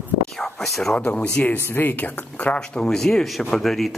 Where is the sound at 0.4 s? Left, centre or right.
Centre.